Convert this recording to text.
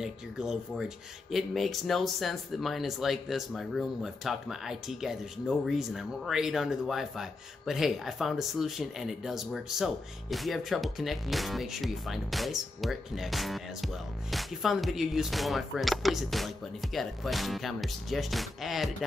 Your Glowforge. It makes no sense that mine is like this. My room, I've talked to my IT guy, there's no reason. I'm right under the Wi-Fi. But hey, I found a solution and it does work. So if you have trouble connecting yours, make sure you find a place where it connects as well. If you found the video useful, my friends, please hit the like button. If you got a question, comment, or suggestion, add it down.